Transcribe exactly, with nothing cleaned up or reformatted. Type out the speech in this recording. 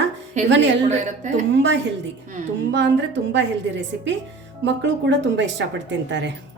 ಇವನ್ ಎಲ್ಲರೂ ತುಂಬ ಹೆಲ್ದಿ, ತುಂಬ ಅಂದರೆ ತುಂಬ ಹೆಲ್ದಿ ರೆಸಿಪಿ. ಮಕ್ಕಳು ಕೂಡ ತುಂಬ ಇಷ್ಟಪಟ್ಟು ತಿಂತಾರೆ.